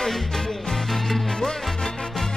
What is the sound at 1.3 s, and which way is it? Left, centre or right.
Salsa music, centre.